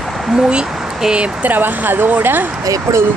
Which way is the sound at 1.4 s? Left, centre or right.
Right.